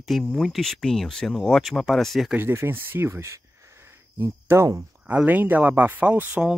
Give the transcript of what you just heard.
Tem muito espinho, sendo ótima para cercas defensivas. Então, além dela abafar o som,